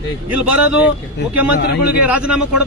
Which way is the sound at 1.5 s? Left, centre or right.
Left.